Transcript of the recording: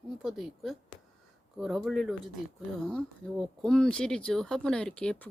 홍포도 있고요. 그 러블리 로즈도 있고요. 요거 곰 시리즈 화분에 이렇게 예쁘게.